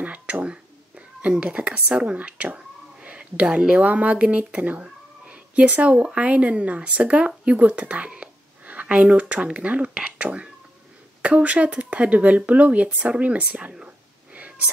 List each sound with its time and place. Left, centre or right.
0.0 s whispering: right
3.8 s speech: right
13.2 s a sound: right